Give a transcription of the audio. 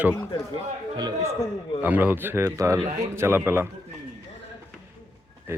আমরা হচ্ছে তার চেলাপেলা।